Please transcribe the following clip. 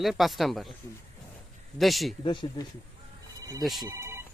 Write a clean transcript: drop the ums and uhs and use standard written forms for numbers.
5 number. দেশি? দেশি, দেশি। দেশি।